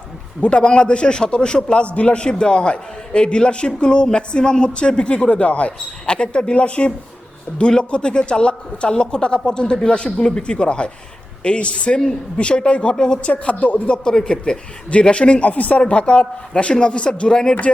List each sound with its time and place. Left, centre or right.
0.4 s speech: left
13.4 s speech: left; by 17.5 s centre